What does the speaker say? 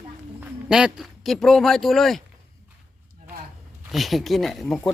แน่ กี่โปรมให้ตูเลย กินเนี่ย มงกุฎ